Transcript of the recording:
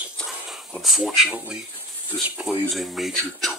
Unfortunately, this plays a major